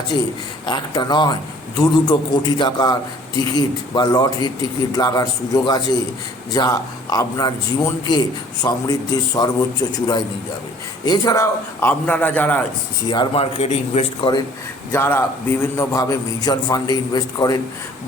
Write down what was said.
আছে, একটা নয়, দু দুটো কোটি টাকার টিকিট বা লটারির টিকিট লাগার সুযোগ আছে, যা আপনার জীবনকে সমৃদ্ধির সর্বোচ্চ চূড়ায় নিয়ে যাবে। এছাড়াও আপনারা যারা শেয়ার মার্কেটে ইনভেস্ট করেন, যারা বিভিন্নভাবে মিউচুয়াল ফান্ডে ইনভেস্ট করেন।